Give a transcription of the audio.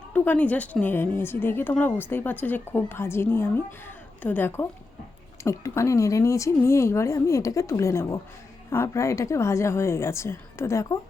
একটুখানি জাস্ট নেড়ে নিয়েছি, দেখে তোমরা বুঝতেই পারছো যে খুব ভাজিনি আমি। তো দেখো একটুখানি নেড়ে নিয়েছি, নিয়ে এইবারে আমি এটাকে তুলে নেব। আর প্রায় এটাকে ভাজা হয়ে গেছে। তো দেখো।